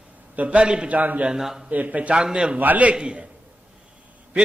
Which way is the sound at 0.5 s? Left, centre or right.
Right.